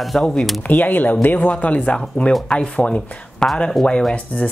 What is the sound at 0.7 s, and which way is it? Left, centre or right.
Speech, left.